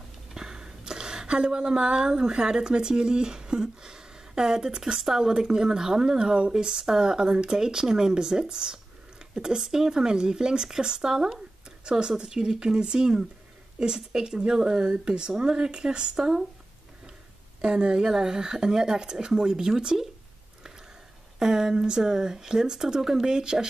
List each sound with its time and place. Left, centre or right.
0.3 s speech: centre
17.6 s speech: right
21.4 s speech: centre